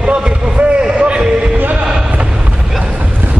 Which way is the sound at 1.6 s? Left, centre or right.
Right.